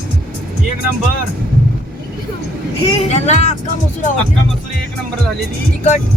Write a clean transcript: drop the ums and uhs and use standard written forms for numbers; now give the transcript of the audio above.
एक नंबर. त्यांना अख्खा मसूर आवडते. अक्का मसुरी एक नंबर झालेली. तिखट.